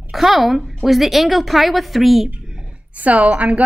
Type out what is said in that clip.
Cone with the angle pi over 3. So I'm